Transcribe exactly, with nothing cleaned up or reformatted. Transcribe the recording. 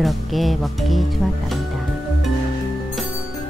부드럽게 먹기 좋았답니다.